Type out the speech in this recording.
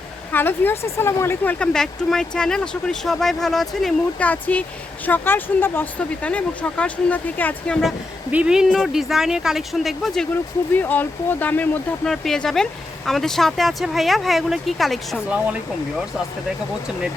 Hello viewers, আসসালামু আলাইকুম, welcome back to my channel. আশা করি সবাই ভালো আছেন। এই মুহূর্তে আছি সকাল সন্ধ্যা বস্ত্রবিতানে এবং সকাল সন্ধ্যা থেকে আজকে আমরা বিভিন্ন ডিজাইনের কালেকশন দেখব, যেগুলো খুবই অল্প দামের মধ্যে আপনারা পেয়ে যাবেন। আমাদের সাথে আছে ভাইয়া। ভাইয়াগুলো কি কালেকশন? আসসালামু আলাইকুম ভিউয়ার্স, আজকে দেখাবো হচ্ছে নেট।